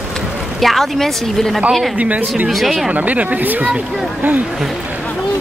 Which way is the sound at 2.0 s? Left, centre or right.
Right.